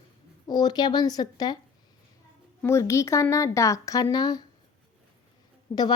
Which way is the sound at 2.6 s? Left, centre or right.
Centre.